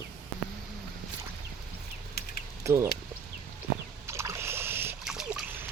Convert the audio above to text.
Tuh.